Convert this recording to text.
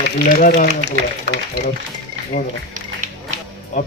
Lera rang.